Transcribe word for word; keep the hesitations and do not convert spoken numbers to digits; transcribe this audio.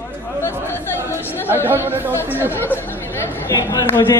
बस थोड़ा सा emotional. I don't want to talk to you. एक बार हो जाए।